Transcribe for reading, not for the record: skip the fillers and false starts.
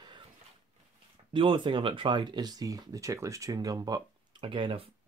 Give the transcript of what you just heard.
The only thing I've not tried is the Chiclets chewing gum, but again, I've